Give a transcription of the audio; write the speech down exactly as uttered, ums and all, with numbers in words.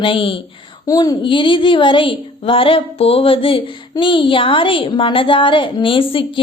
உன் இறுதி வரை வரப்போவது நீ யாரை மனதார நேசிக்க.